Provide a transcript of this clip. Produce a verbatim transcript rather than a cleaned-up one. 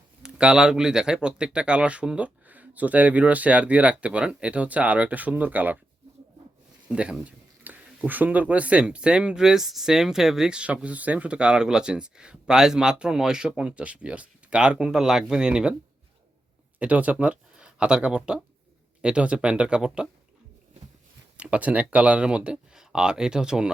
কালারগুলি দেখাই, প্রত্যেকটা কালার সুন্দর। সো চাইলে ভিডিওটা শেয়ার দিয়ে রাখতে পারেন। এটা হচ্ছে আরও একটা সুন্দর কালার, দেখেন খুব সুন্দর করে same same dress, same fabrics, সব কিছু সেম, শুধু কালারগুলো চেঞ্জ। প্রাইস মাত্র নয়শো পঞ্চাশ ভিউয়ার্স। কার কোনটা লাগবে নিয়ে নেবেন। এটা হচ্ছে আপনার হাতার কাপড়টা, এটা হচ্ছে প্যান্টের কাপড়টা পাচ্ছেন এক কালারের মধ্যে। আর এটা হচ্ছে ওড়না।